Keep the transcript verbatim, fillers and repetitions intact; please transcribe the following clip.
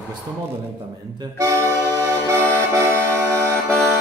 In questo modo lentamente.